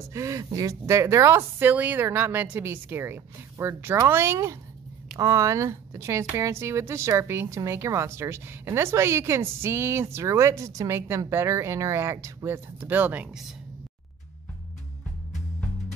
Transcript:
They're all silly. They're not meant to be scary. We're drawing on the transparency with the Sharpie to make your monsters. And this way you can see through it to make them better interact with the buildings.